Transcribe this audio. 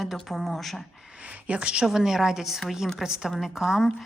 Допоможе. Якщо вони радять своїм представникам.